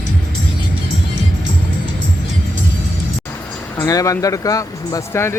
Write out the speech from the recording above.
അങ്ങനെ ബന്തടുക്ക ബസ് സ്റ്റാൻഡിൽ.